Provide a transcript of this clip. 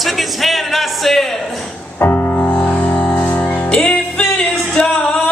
Took his hand and I said, if it is dark.